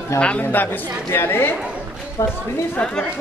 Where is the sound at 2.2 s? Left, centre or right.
Left.